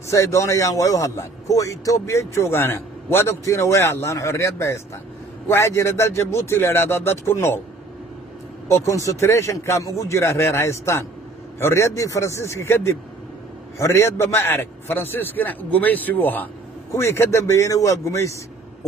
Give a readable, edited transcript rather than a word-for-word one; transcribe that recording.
Say doonayaan way u hadlaan. Kuwa Etoobiya joogaana waad ogtiina, way hadlaan, xorriyad bay haystaan. Waxaa jira dal Jabuuti la idhahdaa, dad ku nool oo concentration camp ugu jira reer haystaan. Xorriyaddii Faransiiska kadib xorriyadba ma arag. Faransiiskina gumaysi buu ahaa, kuwii ka dambeeyeyna waa gumaysi.